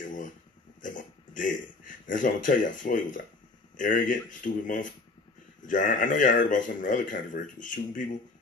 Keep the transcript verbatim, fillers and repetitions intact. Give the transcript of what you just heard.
Was that motherfucker dead. And that's what I'm gonna tell y'all. Floyd was an arrogant, stupid motherfucker. Y'all, I know y'all heard about some of the other controversy with shooting people.